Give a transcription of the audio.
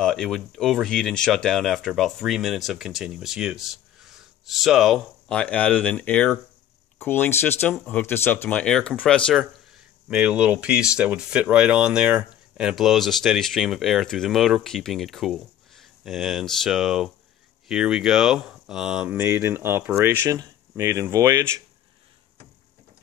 It would overheat and shut down after about 3 minutes of continuous use. So I added an air cooling system, hooked this up to my air compressor, made a little piece that would fit right on there, and it blows a steady stream of air through the motor, keeping it cool. And so here we go, maiden operation, maiden voyage.